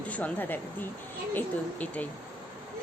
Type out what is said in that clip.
একটু সন্ধ্যা দিই, এই তো এটাই।